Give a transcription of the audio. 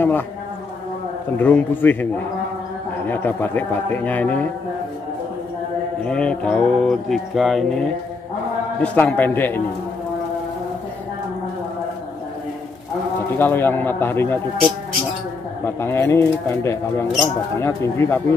Malah cenderung putih ini. Nah, ini ada batik-batiknya ini. Ini daun tiga ini. Ini stang pendek ini. Jadi kalau yang mataharinya cukup, batangnya ini pendek. Kalau yang kurang batangnya tinggi tapi